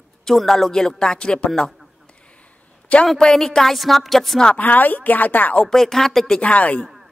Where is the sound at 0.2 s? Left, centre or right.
Centre.